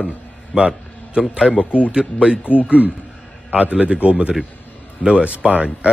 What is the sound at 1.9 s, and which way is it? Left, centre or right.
Speech, right.